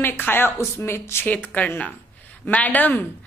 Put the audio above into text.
खाया उसमें छेद करना। मैडम।